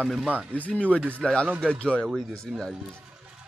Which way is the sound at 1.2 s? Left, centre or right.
Left.